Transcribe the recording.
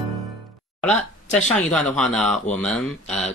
好了，在上一段的话呢，我们。